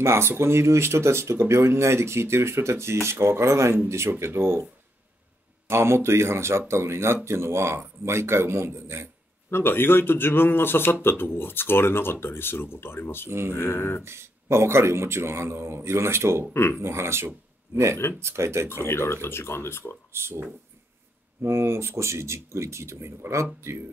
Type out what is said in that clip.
まあ、そこにいる人たちとか病院内で聞いてる人たちしかわからないんでしょうけど、ああ、もっといい話あったのになっていうのは、毎回思うんだよね。なんか意外と自分が刺さったとこが使われなかったりすることありますよね。まあ、わかるよ、もちろん。いろんな人の話をね、使いたいっていうのは限られた時間ですから。そう。もう少しじっくり聞いてもいいのかなっていう。